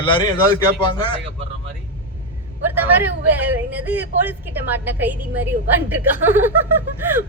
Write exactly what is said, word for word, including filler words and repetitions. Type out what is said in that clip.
எல்லாரும் ஏதாவது கேட்பாங்க. சந்தேகப்படுற மாதிரி. ஒருத்த மாதிரி உ- என்னது, போலீஸ் கிட்ட மாட்டின கைதி மாதிரி உட்காந்துருக்கான்.